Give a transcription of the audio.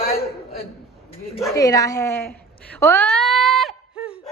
तेरा है। ओए!